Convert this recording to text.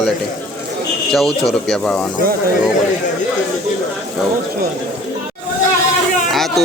Quality 1400 રૂપિયા ભાવવાનો. 1400. આ.